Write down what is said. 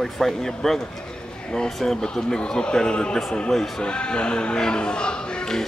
Like fighting your brother. You know what I'm saying? But them niggas looked at it a different way, so you know what I mean? We ain't